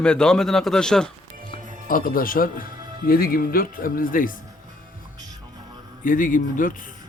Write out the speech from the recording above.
Devam edin arkadaşlar. Arkadaşlar 7/24 emrinizdeyiz. 7/24.